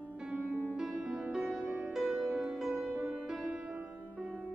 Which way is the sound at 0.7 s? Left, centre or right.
Centre.